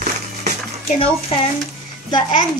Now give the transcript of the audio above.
Can open the end.